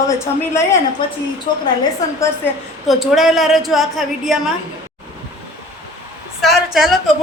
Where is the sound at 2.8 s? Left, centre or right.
Centre.